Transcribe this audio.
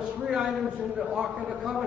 Three items in the Ark of the Covenant.